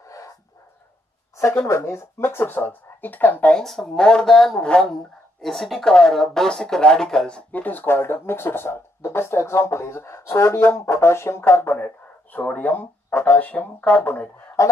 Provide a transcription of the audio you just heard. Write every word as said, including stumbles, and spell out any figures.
Second one is mixed salts. It contains more than one acidic or basic radicals. It is called mixed salt. The best example is sodium potassium carbonate. Sodium potassium carbonate.